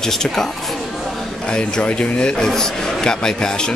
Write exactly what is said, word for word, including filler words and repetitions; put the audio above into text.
Just took off. I enjoy doing it. It's got my passion.